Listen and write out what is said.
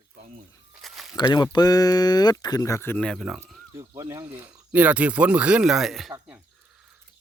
สองมือ ก็ยังว่าเปิดขึ้นค่ะขึ้นแน่พี่น้อง ถือฝนยังดี นี่เราถือฝนเมื่อคืนเลย คักยัง